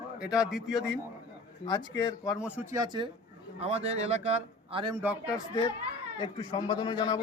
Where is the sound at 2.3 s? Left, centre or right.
Centre.